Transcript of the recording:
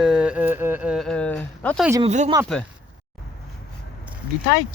No to idziemy według mapy. Witajcie.